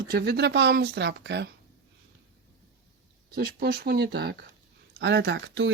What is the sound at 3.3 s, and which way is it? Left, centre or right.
Speech, right.